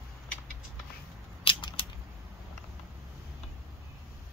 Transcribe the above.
(no speech)